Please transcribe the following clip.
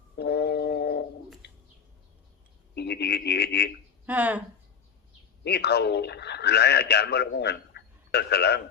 โอ้ ดี ดี ดี ดี ค่ะ นี่เขาหลายอาจารย์มาแล้วมั้ง เจ้าสลาง